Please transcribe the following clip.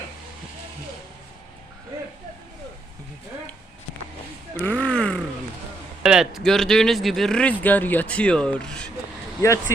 Evet, gördüğünüz gibi rüzgar yatıyor. Yatıyor.